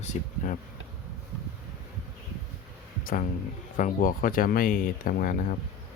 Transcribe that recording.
10 นะครับ ฝั่งบวกก็จะไม่ทำงานนะครับ